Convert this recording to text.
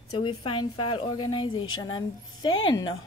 So we find file organization, and then